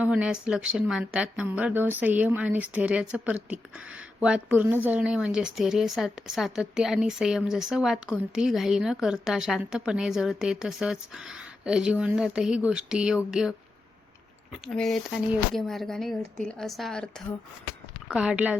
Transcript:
होण्याचं लक्षण मानतात. नंबर 2, संयम आणि स्थैर्याचं प्रतीक. वात पूर्ण जळणे म्हणजे स्थैर्य, सातत्य आणि संयम. जसं वात कोणतीही घाई न करता शांतपणे जळते, तसंच जीवनातही गोष्टी योग्य वेळेत आणि योग्य मार्गाने घडतील असा अर्थ काढला.